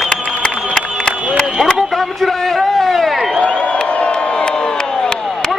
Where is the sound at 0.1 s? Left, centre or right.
Left.